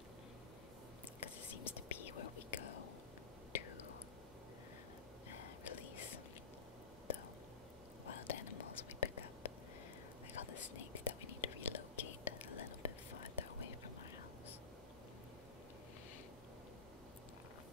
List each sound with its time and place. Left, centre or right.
1.2 s whispering: left
5.3 s whispering: left
8.0 s whispering: left